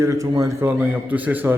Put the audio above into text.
Elektromanyetik alandan yaptığı ses.